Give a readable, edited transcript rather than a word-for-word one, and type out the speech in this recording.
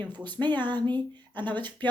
Infus me jámii, a nawet w